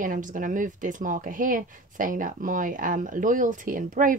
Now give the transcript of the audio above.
And I'm just going to move this marker here, saying that my loyalty and bravery.